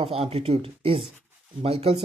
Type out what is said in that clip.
Of amplitude is Michelson.